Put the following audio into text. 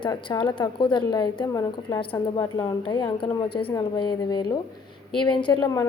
చాలా తక్కువ ధరలో అయితే మనకు ఫ్లాట్స్ అందుబాటులో ఉంటాయి. అంకణం వచ్చేసి 45,000. ఈ వెంచర్లో మనం.